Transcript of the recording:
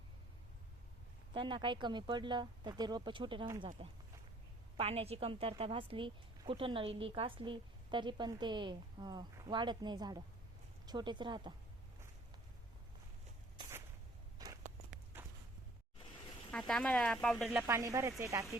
त्यांना काही कमी पडलं तर ते रोपं छोटे राहून जाते. पाण्याची कमतरता भासली, कुठं नळी लीक असली तरी पण ते वाढत नाही झाडं, छोटेच राहतात. आता आम्हाला पावडरला पाणी भरायचं आहे टाकीत.